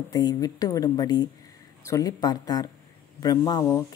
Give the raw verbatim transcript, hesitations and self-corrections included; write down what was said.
விட்டுவிடும்படி சொல்லிப் பார்த்தார். பிரம்மாவோ.